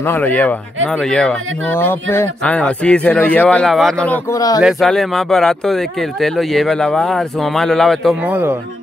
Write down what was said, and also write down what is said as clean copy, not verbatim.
No se lo lleva, no lo lleva. No, pues. Ah, no, sí, se lo lleva a lavar. No, le sale más barato de que usted lo lleve a lavar. Su mamá lo lava de todos modos.